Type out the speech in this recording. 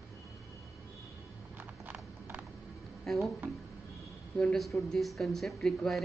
I hope you understood this concept, require.